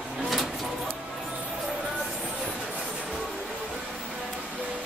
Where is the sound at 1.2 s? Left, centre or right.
Centre.